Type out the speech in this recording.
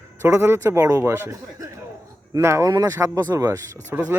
ছোটো ছেলের চেয়ে বড় বয়সে। না, ওর মনে হয় 7 বছর বয়স ছোটো ছেলে।